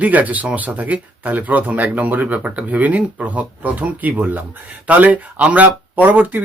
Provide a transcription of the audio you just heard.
গাছের সমস্যা থাকে, তাহলে প্রথম 1 নম্বরের ব্যাপারটা ভেবে নিন, প্রথম কি বললাম। তাহলে আমরা পরবর্তী।